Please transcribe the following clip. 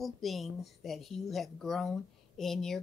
Things that you have grown in your